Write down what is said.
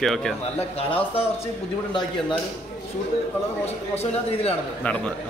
നല്ല കാലാവസ്ഥ കുറച്ച് ബുദ്ധിമുട്ടുണ്ടാക്കി, എന്നാലും ഷൂട്ട് വളരെ മോശമില്ലാത്ത രീതിയിലാണ് നടന്നത്.